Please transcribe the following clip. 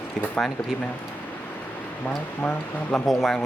สีฟ้านี่กระพริบนะครับ มามาลำโพงวาง